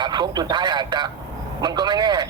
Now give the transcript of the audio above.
โค้งสุดท้ายอาจจะมันก็ไม่แน่